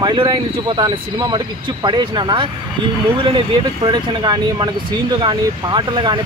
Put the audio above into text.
మైలురాయి నిలిచిపోతా అనే సినిమా మటుకు ఇచ్చి పడేసిన. ఈ మూవీలోని విఎఫ్ఎక్స్ ప్రొడక్షన్ కానీ, మనకు సీన్లు కానీ, పాటలు కానీ.